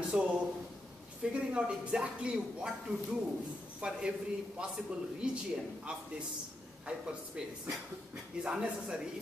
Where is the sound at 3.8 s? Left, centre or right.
Centre.